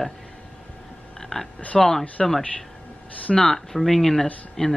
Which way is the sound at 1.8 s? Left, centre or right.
Centre.